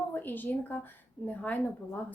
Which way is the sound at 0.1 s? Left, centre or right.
Left.